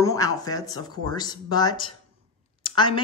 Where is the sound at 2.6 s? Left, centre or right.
Centre.